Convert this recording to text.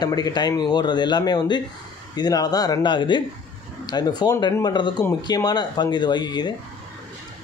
ஆட்டோமேட்டிக்காக டைமிங் ஓடுறது எல்லாமே வந்து இதனால தான் ரன் ஆகுது. அதுமாதிரி ஃபோன் ரன் பண்ணுறதுக்கும் முக்கியமான பங்கு இது வகிக்குது.